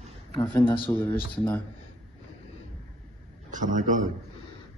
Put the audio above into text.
I think that's all there is to know. Can I go?